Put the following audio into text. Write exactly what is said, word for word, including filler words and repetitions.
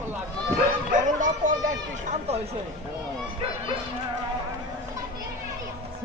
শান্ত হয়েছে।